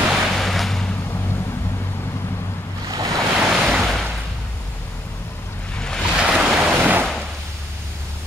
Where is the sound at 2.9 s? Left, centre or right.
Right.